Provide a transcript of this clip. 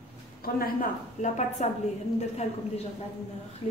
قلنا هنا la pâte sablée درتها لكم déjà، بعد.